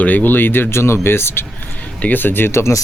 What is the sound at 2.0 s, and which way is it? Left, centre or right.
Speech, left.